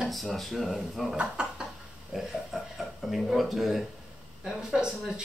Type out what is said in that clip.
So sure, I hadn't thought that. I mean, what do... What about some of the